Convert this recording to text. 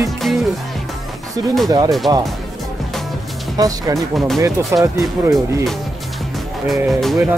求するのであれば、確かにこの Mate 30 Pro より、上なん。